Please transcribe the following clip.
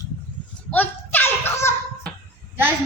Guys.